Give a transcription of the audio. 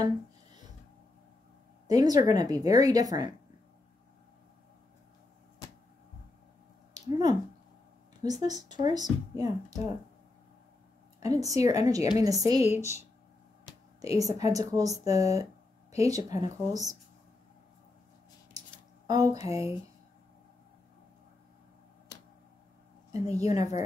Things are going to be very different. I don't know. Who's this? Taurus? Yeah, duh. I didn't see your energy. I mean, the Sage, the Ace of Pentacles, the Page of Pentacles. Okay. And the Universe.